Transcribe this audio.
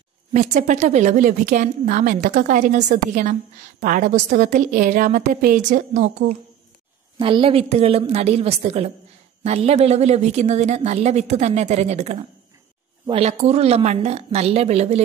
മെച്ചപ്പെട്ട വിളവ് ലഭിക്കാൻ നാം എന്തൊക്കെ കാര്യങ്ങൾ ശ്രദ്ധിക്കണം? പാഠപുസ്തകത്തിൽ 7-ാമത്തെ പേജ് നോക്കൂ. നല്ല വിത്തുകളും നടീൽ വസ്തുക്കളും. നല്ല വിളവ് ലഭിക്കുന്നതിന് നല്ല വിത്ത് തന്നെ തിരഞ്ഞെടുക്കണം. വളക്കൂറുള്ള മണ്ണ് നല്ല വിളവ്.